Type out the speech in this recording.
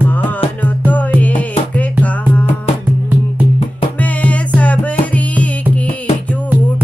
मानो तो एक कहानी। मैं सबरी की झूठ।